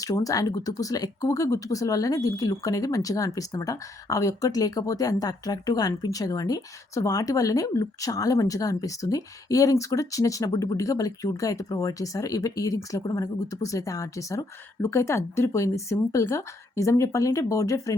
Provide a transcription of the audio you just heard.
Stones and గుత్తుపూసలు, ఎక్కువగా గుత్తుపూసల వల్లనే దీనికి లుక్ అనేది మంచిగా అనిపిస్తుందన్నమాట. అవి ఒక్కటి లేకపోతే అంత అట్రాక్టివ్గా అనిపించదు అండి. సో, వాటి వల్లనే లుక్ చాలా మంచిగా అనిపిస్తుంది. ఇయర్ రింగ్స్ కూడా చిన్న చిన్న బుడ్డి బుడ్డిగా భలే క్యూట్గా అయితే ప్రొవైడ్ చేశారు. ఈవెన్ ఇయర్ రింగ్స్లో కూడా మనకు గుత్తుపూసలు అయితే యాడ్ చేశారు. లుక్ అయితే అదిరిపోయింది. సింపుల్గా నిజం చెప్పాలి అంటే బడ్జెట్.